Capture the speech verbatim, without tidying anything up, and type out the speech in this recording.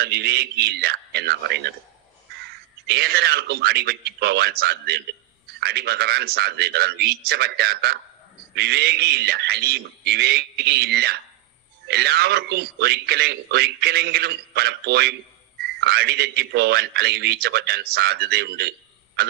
വിവേകിയില്ല എന്നാ പറയുന്നത്. ഏതൊരാൾക്കും അടിപറ്റി പോവാൻ സാധ്യതയുണ്ട്, അടി പതറാൻ സാധ്യതയുണ്ട്. അതാണ് വീഴ്ച പറ്റാത്ത വിവേകിയില്ല. ഹലീം, വിവേകിയില്ല. എല്ലാവർക്കും ഒരിക്കലെ ഒരിക്കലെങ്കിലും പലപ്പോഴും അടി തെറ്റിപ്പോവാൻ അല്ലെങ്കിൽ വീഴ്ച പറ്റാൻ സാധ്യതയുണ്ട്. അത്.